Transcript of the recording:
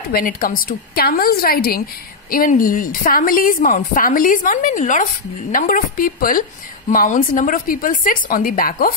When it comes to camels riding, even families mount. Families mount mean a lot of number of people mounts, number of people sits on the back of